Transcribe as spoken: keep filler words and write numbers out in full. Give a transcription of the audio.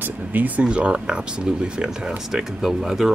These things are absolutely fantastic. The leather